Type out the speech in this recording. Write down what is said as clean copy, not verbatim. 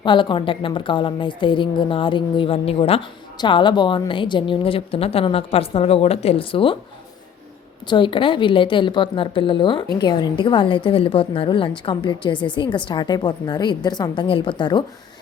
వాళ్ళ contact number కావాలన్నా ఇస్తే. రింగ్, నా రింగ్ ఇవన్నీ కూడా చాలా బాగున్నాయి. జెన్యూన్గా చెప్తున్నా, తను నాకు పర్సనల్గా కూడా తెలుసు. సో ఇక్కడ వీళ్ళైతే వెళ్ళిపోతున్నారు పిల్లలు, ఇంకెవరింటికి వాళ్ళైతే వెళ్ళిపోతున్నారు. లంచ్ కంప్లీట్ చేసేసి ఇంకా స్టార్ట్ అయిపోతున్నారు. ఇద్దరు సొంతంగా వెళ్ళిపోతారు.